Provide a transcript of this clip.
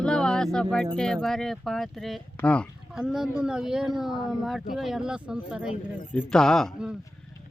ಎಲ್ಲ ವಾಸ, ಬಟ್ಟೆ, ಬರೆ, ಪಾತ್ರೆ. ಹನ್ನೊಂದು ನಾವೇನು ಮಾಡ್ತೀವೋ ಎಲ್ಲ ಸಂಸಾರ ಇದ್ರಾಗ. ಇತ್ತಾ? ಹ್ಞೂ.